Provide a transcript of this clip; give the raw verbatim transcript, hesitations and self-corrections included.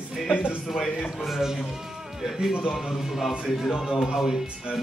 It is just the way it is, but um, yeah, people don't know enough about it. They don't know how it um,